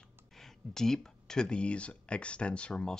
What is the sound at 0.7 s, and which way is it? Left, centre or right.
Speech, centre.